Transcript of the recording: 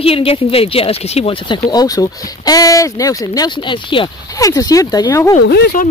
Here and getting very jealous because he wants a tickle also is Nelson. Nelson is here. Hector's here digging a hole. Who's on